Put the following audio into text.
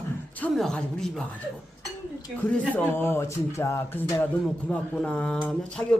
처음에 와가지고 우리 집에 와가지고 그랬어 진짜. 그래서 내가 너무 고맙구나. 자기.